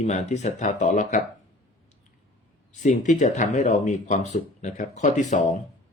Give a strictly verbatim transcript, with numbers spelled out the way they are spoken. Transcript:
มานที่ศรัทธาต่ออัลเลาะห์ครับ สิ่งที่จะทำให้เรามีความสุขนะครับ ข้อที่สอง